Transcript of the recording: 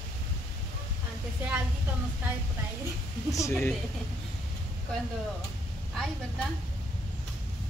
Aunque sea algo nos cae por ahí. Sí. Cuando hay, ¿verdad?